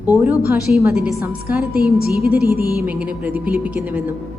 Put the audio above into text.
ഓരോ ഭാഷയും അതിന്റെ സംസ്കാരത്തെയും ജീവിത രീതിയെയും എങ്ങനെ പ്രതിഫലിപ്പിക്കുന്നുവെന്നും.